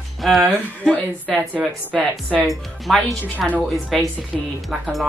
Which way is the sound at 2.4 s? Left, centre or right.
Centre.